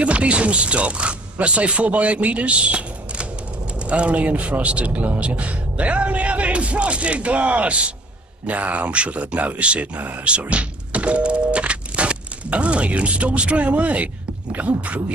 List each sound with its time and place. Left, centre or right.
0.0 s a man's voice: right